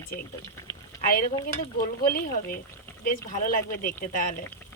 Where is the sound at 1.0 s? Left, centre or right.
Left.